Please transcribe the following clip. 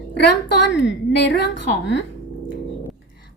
เริ่มต้นในเรื่องของ